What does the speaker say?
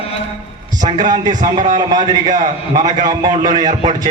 సంక్రాంతి సంబరాల మాదిరిగా మన గ్రామంలోనే ఏర్పాటు.